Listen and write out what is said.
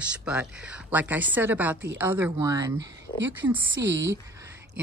But like I said about the other one, you can see